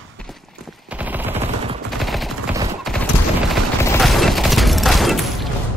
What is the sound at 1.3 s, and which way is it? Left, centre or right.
Gunshot, right.